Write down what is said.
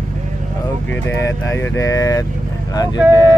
Oke, Det, ayo Det, lanjut Det.